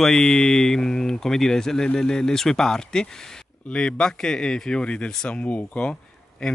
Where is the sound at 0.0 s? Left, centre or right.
Centre.